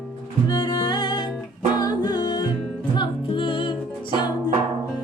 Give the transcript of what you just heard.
Veren alır tatlı canı.